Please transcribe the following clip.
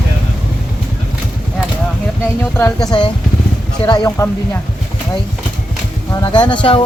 Ayan, ang hirap niya i-neutral kasi sira yung cambio niya. Okay? So, nagana siya.